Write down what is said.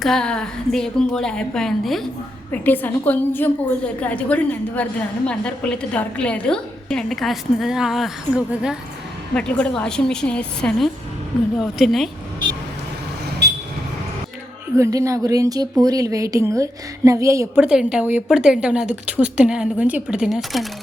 ఇంకా దీపం కూడా అయిపోయింది, పెట్టేశాను. కొంచెం పువ్వులు దొరికాయి, అది కూడా నందివర్ధనాలు, మందార పూలు అయితే దొరకలేదు. ఎండ కాస్తుంది కదా, గబగబా బట్టలు కూడా వాషింగ్ మిషన్ వేసేసాను, అవుతున్నాయి. గుండి నా గురించి పూరీలు వెయిటింగ్. నవ్య ఎప్పుడు తింటావు ఎప్పుడు తింటావు నాకు చూస్తున్నా, అందు గురించి ఇప్పుడు తినేస్తాను.